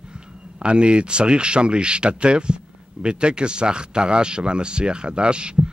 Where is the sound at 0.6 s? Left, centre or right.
Right.